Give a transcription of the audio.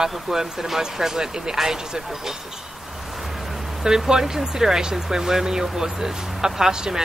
Type of worms that are most prevalent in the ages of your horses. Some important considerations when worming your horses are pasture